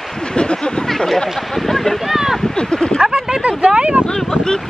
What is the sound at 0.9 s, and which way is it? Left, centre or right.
Speech, centre.